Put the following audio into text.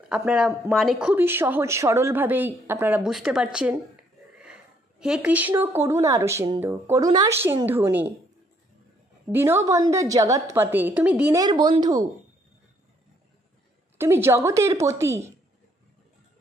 আপনারা মানে খুবই সহজ সরলভাবেই আপনারা বুঝতে পারছেন। হে কৃষ্ণ করুণার সিন্ধু, করুণার সিন্ধু উনি, দীনবন্ধ জগৎপতে, তুমি দীনের বন্ধু, তুমি জগতের পতি।